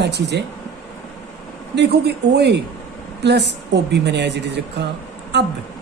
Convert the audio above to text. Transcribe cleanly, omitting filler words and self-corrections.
चीजें देखो कि OA plus OB मैंने as it is रखा। अब।